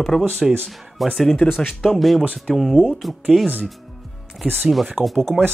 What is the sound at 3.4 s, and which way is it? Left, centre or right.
Speech, right.